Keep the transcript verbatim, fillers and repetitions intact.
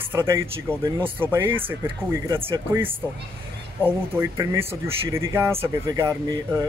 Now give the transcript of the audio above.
Strategico del nostro paese, per cui grazie a questo ho avuto il permesso di uscire di casa per recarmi eh,